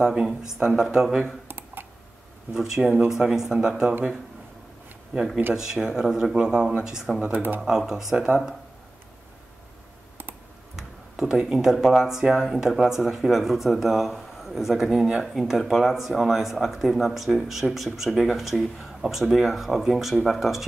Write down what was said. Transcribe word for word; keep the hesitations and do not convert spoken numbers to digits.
Ustawień standardowych. Wróciłem do ustawień standardowych. Jak widać, się rozregulowało, naciskam do tego Auto Setup. Tutaj interpolacja. Interpolacja, za chwilę wrócę do zagadnienia interpolacji. Ona jest aktywna przy szybszych przebiegach, czyli o przebiegach o większej wartości.